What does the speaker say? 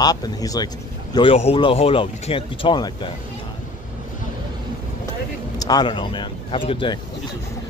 And he's like, yo, yo, hold up, hold up. You can't be talking like that. I don't know, man. Have a good day.